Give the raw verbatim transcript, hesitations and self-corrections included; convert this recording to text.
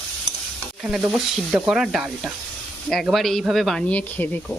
এখানে দেবো সিদ্ধ করা ডালটা। একবার এইভাবে বানিয়ে খেয়ে দেখো।